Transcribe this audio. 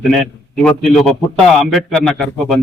ಇವತ್ತು ಇಲ್ಲಿ ಒಬ್ಬ ಪುಟ್ಟ ಅಂಬೇಡ್ಕರ್ನ ಕರ್ಕೊ ಬಂದು.